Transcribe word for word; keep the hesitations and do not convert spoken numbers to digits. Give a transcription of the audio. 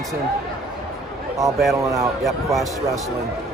All battling out. Yep, Quest Wrestling.